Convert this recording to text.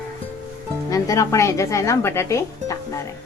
नंतर आपण ह्याच्यात आहे ना बटाटे टाकणार आहे.